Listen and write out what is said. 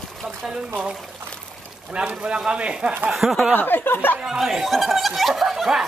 Pagtalon mo, hanapin mo lang kami. Dito lang kami.